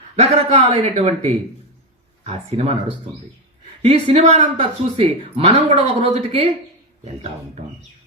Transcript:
రకరకాలైనటువంటి ఆ సినిమా నడుస్తుంది. ఈ సినిమానంతా చూసి మనం కూడా ఒక రోజుటికి వెళ్తూ ఉంటాం.